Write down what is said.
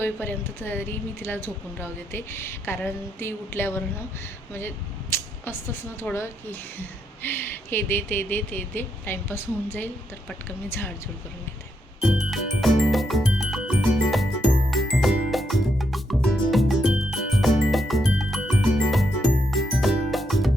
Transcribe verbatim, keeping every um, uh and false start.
होईपर्यंत तरी मी तिला झोपून राहू देते, कारण ती उठल्यावर ना म्हणजे असतंच ना थोडं की हे दे, ते दे, ते दे, टाईमपास होऊन जाईल. तर पटकन मी झाडझूड करून घेते.